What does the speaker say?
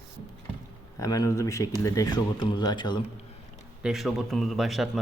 Hemen hızlı bir şekilde Dash robotumuzu açalım. Dash robotumuzu başlatmadan